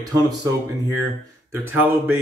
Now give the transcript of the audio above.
A ton of soap in here. They're tallow-based.